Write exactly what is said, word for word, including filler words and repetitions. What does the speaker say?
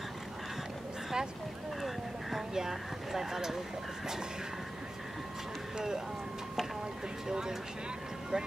Skyscraper, the one across? Yeah, because I thought it looked like a skyscraper. Like the um, kind of like the building shape.